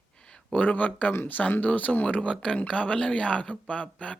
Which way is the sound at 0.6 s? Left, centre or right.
Left.